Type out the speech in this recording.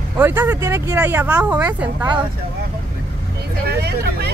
Ahorita se tiene que ir ahí abajo, ¿ves? Sentado. Hacia abajo, hombre. Sí, se va adentro, pues.